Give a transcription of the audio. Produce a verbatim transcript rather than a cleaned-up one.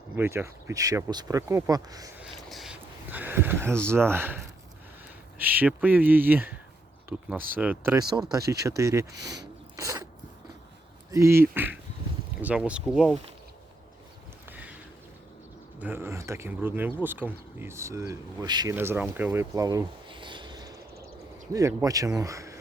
Витяг підщепу з прикопа, защепив її. Тут у нас е, три сорта чи чотири. І завоскував е, таким брудним воском, із е, вощини з рамки виплавив. І, як бачимо,